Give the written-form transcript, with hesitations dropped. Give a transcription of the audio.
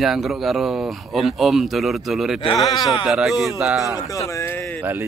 Nyangkruk karo om-om dulur-dulure dhewek, saudara kita. Betul. Bali.